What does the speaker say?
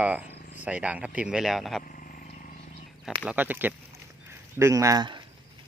ใส่ด่างทับทิมไว้แล้วนะครับ ครับเราก็จะเก็บ ดึงมา